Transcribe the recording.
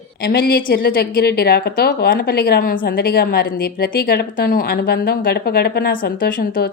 MLA Chirla Jaggi Reddy రాకతో వానపల్లి గ్రామం సందడిగా మారింది. ప్రతి గడపతోనూ అనుబంధం, గడప గడపన సంతోషంతో.